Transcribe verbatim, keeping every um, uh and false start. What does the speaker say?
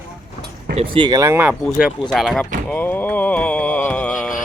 FC กำลังมาปูเสือปูสาแล้วครับ โอ้